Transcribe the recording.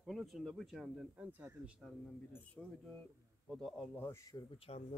Bunun üçün də bu kəndin ən çətin işlərindən biri suydu. O da Allaha şükür bu kəndin.